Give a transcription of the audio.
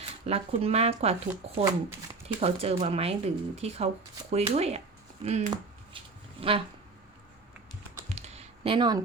รักคุณมากกว่าทุกคนที่เขาเจอมาไหมหรือที่เขาคุยด้วยอ่ะ อ่ะ แน่นอน